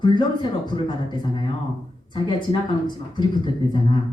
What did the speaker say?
굴렁쇠로 불을 받았대잖아요. 자기가 지나가는 곳이 막 불이 붙었대잖아.